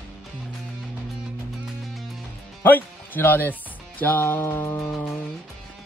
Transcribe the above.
はい、こちらです。じゃーん。